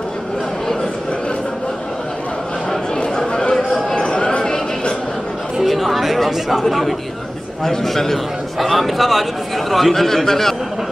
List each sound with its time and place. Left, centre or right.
3.2 s chatter: centre
3.9 s a sound: left
5.6 s chatter: centre
7.6 s a man's voice: centre